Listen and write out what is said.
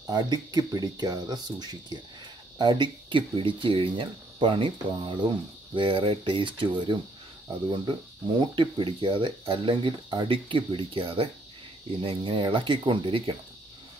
അടുക്കി പിടിക്കാതെ സൂക്ഷിക്കുക. അടുക്കി പിടിച്ചു കഴിഞ്ഞാൽ പണി പാളും, വേറെ ടേസ്റ്റ് വരും. അതുകൊണ്ട് മൂട്ടി പിടിക്കാതെ അല്ലെങ്കിൽ അടുക്കി പിടിക്കാതെ ഇതിനെ ഇങ്ങനെ ഇളക്കിക്കൊണ്ടിരിക്കണം.